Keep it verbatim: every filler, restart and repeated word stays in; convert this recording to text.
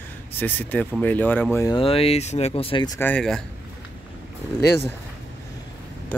Se esse tempo melhora amanhã e se não consegue descarregar. Beleza?